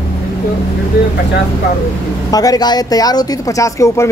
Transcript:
फिर तो 50 पार होती है। अगर गाय तैयार होती तो 50 के ऊपर।